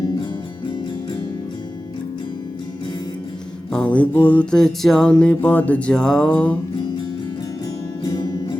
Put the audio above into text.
আমি বলতে চাও নিপদ যাও।